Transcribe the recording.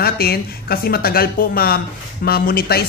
Natin kasi matagal po ma-monetize.